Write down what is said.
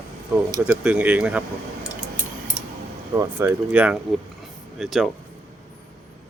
โซ่ก็จะตึงเองนะครับผม ก็ใส่ลูกยางอุดไอ้เจ้า